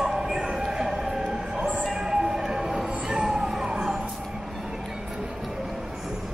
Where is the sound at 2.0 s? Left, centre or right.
Centre.